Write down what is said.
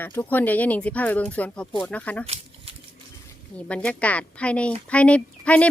ทุกคนเดี๋ยวยายหนิงสิพาไปเบิ่งสวนข้าวโพดเนาะค่ะเนาะ นี่บรรยากาศภายใน